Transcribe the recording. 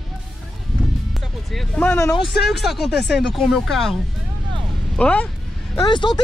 O que está acontecendo? Mano, eu não sei o que está acontecendo com o meu carro. Hã? Eu estou